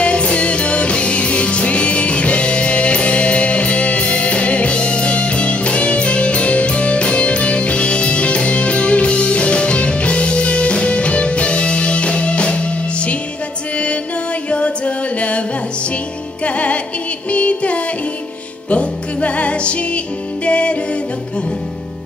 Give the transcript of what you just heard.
の道で。4月の夜空は深海みたい。僕は死んでるのか。